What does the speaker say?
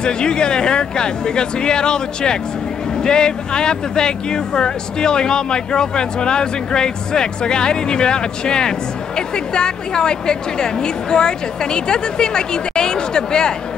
Says, you get a haircut, because he had all the chicks. Dave, I have to thank you for stealing all my girlfriends when I was in grade 6. Okay, I didn't even have a chance. It's exactly how I pictured him. He's gorgeous, and he doesn't seem like he's aged a bit.